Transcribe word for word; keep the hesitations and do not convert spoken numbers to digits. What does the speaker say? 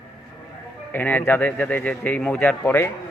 এখানে যাদের যাদের যে- যেই মৌজার পরে।